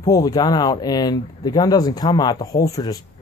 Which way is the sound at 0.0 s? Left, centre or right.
Centre.